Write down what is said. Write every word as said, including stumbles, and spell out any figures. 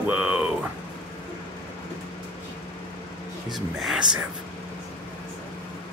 Whoa. He's massive.